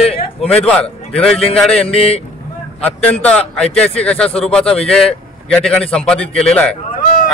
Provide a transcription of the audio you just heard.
उमेदवार धीरज लिंगाडे यांनी अत्यंत ऐतिहासिक अशा स्वरूपाचा विजय या ठिकाणी संपादित केलेला आहे.